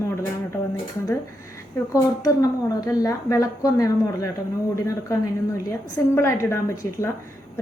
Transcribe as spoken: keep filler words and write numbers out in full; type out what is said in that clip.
മോഡലാണ് കേട്ടോ വന്നേക്കുന്നത്. കോർത്തിടുന്ന മോഡലല്ല, വിളക്ക് വന്നേണ മോഡലാട്ടോ. അങ്ങനെ ഓടി നടക്കുക അങ്ങനെയൊന്നുമില്ല. സിമ്പിളായിട്ട് ഇടാൻ പറ്റിയിട്ടുള്ള.